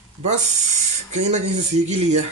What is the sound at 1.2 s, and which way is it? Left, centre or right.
Speech, centre.